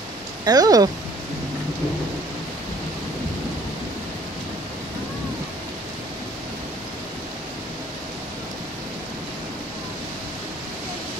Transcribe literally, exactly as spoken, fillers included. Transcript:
Oh.